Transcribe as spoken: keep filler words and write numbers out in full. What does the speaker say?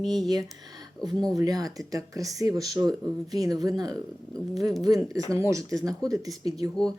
Вміє вмовляти так красиво, що він, ви, на- ви, ви можете знаходитись під його.